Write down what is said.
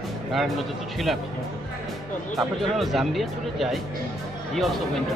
নারায়ণগঞ্জে তো ছিলাম। তারপর যখন আমরা জাম্বিয়া চলে যাই, he also went.